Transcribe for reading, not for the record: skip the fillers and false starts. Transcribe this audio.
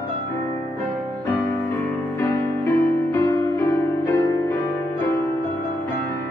(no speech)